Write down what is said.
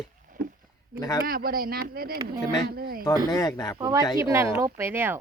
นะครับ มาบ่ได้นัดเลยเด้อ ใช่ไหม เลย ตอนแรกนะ เพราะว่าคลิปนั้นลบไปแล้ว